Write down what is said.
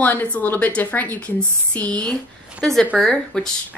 One, it's a little bit different. You can see the zipper, which I